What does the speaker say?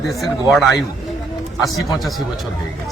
দেশের গড় আয়ু 80-85 বছর হয়ে গেছে।